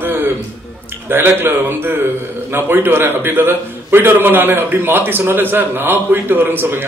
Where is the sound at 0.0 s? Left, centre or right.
Right.